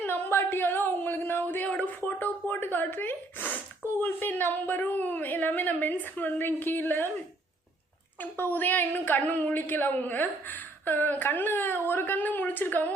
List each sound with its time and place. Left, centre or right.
0.0 s a sound: left
2.0 s a woman's voice: left
8.2 s a woman's voice: left